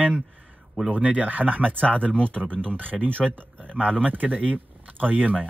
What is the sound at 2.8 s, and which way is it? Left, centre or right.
Speech, right.